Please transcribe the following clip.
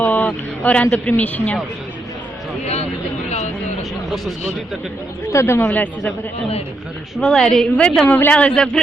Оренду приміщення? Я не домовлялася. Просто складіть так, як воно. Хто домовлявся за Валерій, ви домовлялися за